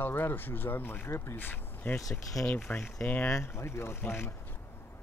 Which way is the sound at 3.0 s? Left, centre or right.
Left.